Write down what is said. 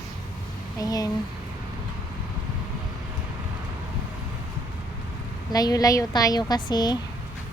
Ayan. Layo-layo tayo kasi.